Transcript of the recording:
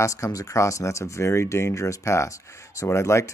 Pass comes across, and that's a very dangerous pass. So what I'd like to